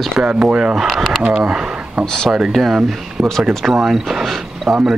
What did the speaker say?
This bad boy outside again. Looks like it's drying. I'm going to